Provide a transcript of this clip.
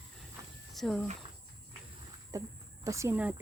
So, tagpasin natin.